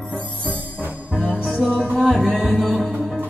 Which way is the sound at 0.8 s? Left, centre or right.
Right.